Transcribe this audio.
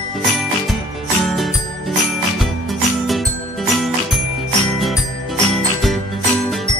(no speech)